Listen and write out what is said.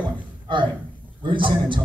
All right, we're in San Antonio.